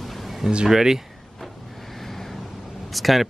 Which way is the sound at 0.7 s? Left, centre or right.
Centre.